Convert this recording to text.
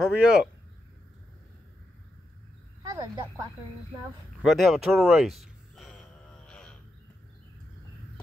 Hurry up. Has a duck quacker in his mouth. We're about to have a turtle race.